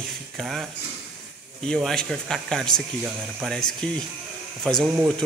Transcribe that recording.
Ficar. E eu acho que vai ficar caro isso aqui, galera. Parece que vou fazer um motor.